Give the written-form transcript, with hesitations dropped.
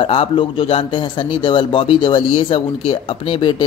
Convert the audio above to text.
आप लोग जो जानते हैं सन्नी देओल, बॉबी देओल, ये सब उनके अपने बेटे।